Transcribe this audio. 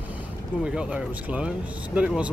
When we got there it was closed, then it wasn't.